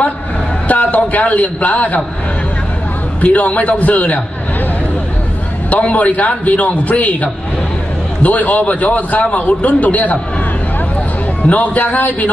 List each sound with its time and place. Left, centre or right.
0.7 s a man's voice: left
3.2 s a man's voice: left
5.7 s a man's voice: left
11.4 s a man's voice: left